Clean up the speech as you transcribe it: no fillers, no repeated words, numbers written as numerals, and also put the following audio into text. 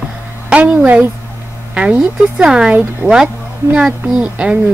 Anyways, now you decide what not be any.